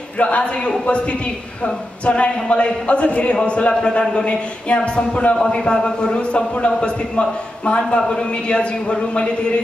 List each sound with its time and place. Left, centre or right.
0.2 s speech: left